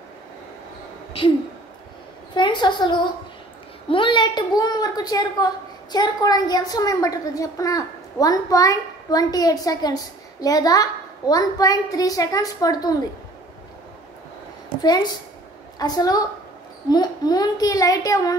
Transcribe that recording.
Friends, అసలు moon light భూమి వరకు చేరుకోవడానికి ఎంత సమయం పడుతుంది చెప్పనా? 1.28 సెకండ్స్ లేదా 1.3 సెకండ్స్ పడుతుంది. ఫ్రెండ్స్, అసలు మూన్కి లైటే.